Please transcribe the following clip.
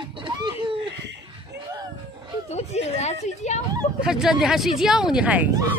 都多久了还睡觉？还真的还睡觉呢还。